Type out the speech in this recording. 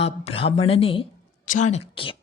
ಆ ಬ್ರಾಹ್ಮಣನೇ ಚಾಣಕ್ಯ.